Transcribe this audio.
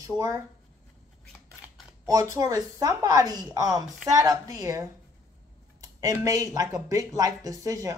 Sure. Or Taurus, somebody sat up there and made like a big life decision.